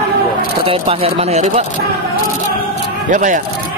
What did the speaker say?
Terkait Pak Herman Hery, Pak. Ya, Pak ya.